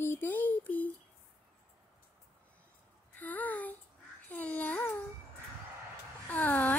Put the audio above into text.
Baby. Hi. Hello. Oh.